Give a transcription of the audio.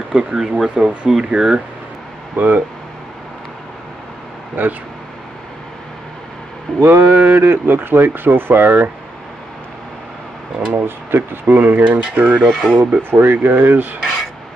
Cooker's worth of food here, but that's what it looks like so far. I'm gonna stick the spoon in here and stir it up a little bit for you guys.